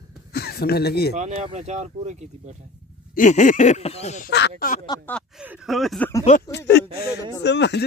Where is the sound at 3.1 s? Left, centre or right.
Left.